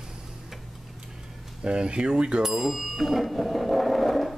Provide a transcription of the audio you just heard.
And here we go.